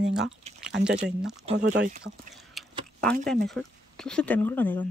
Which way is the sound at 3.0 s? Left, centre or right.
Centre.